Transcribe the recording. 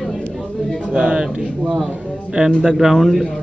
And the ground.